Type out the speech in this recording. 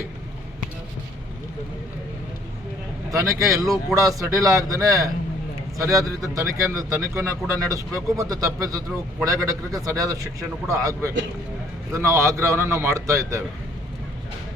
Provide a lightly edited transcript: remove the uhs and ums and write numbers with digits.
ತನಿಖೆ ಎಲ್ಲೂ ಕೂಡ ಸಡಿಲ ಆಗದೇ ಸರಿಯಾದ ರೀತಿ ತನಿಖೆಯನ್ನು ಕೂಡ ನಡೆಸಬೇಕು ಮತ್ತು ತಪ್ಪಿತಸ್ಥರು ಕೊಲೆಗಡಕರಿಗೆ ಸರಿಯಾದ ಶಿಕ್ಷೆಯನ್ನು ಕೂಡ ಆಗಬೇಕು. ಇದನ್ನು ನಾವು ಆಗ್ರಹವನ್ನು ನಾವು ಮಾಡ್ತಾ ಇದ್ದೇವೆ.